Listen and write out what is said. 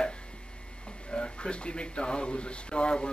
Christy McDonald, who's a star of one